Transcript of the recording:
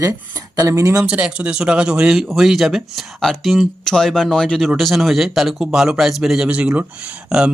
তাহলে মিনিমাম সেটা 100-150 টাকা হয়েই যাবে। আর 3, 6 বা 9 যদি রোটেশন হয়ে যায়, তাহলে খুব ভালো প্রাইস বেড়ে যাবে সেগুলোর।